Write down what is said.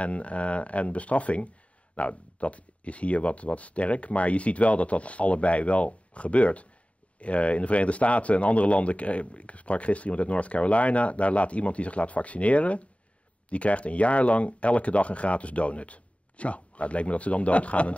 En bestraffing. Nou, dat is hier wat sterk, maar je ziet wel dat dat allebei wel gebeurt. In de Verenigde Staten en andere landen, ik sprak gisteren iemand uit North Carolina, daar laat iemand die zich laat vaccineren, die krijgt een jaar lang elke dag een gratis donut. Zo. Nou, het lijkt me dat ze dan doodgaan.